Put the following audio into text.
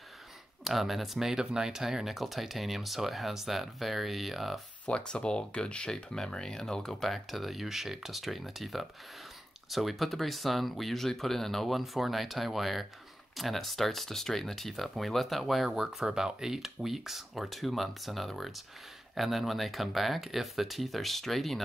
And it's made of NiTi or nickel titanium, so it has that very flexible, good shape memory, and it'll go back to the U shape to straighten the teeth up. So we put the braces on, we usually put in an 014 NiTi wire, and it starts to straighten the teeth up. And we let that wire work for about 8 weeks, or 2 months in other words. And then when they come back, if the teeth are straight enough,